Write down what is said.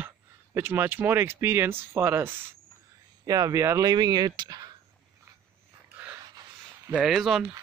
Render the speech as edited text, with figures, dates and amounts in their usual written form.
Which much more experience for us. Yeah, we are leaving it. There is one.